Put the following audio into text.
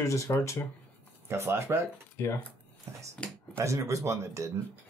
Discard 2. Got flashback? Yeah. Nice. Imagine it was one that didn't.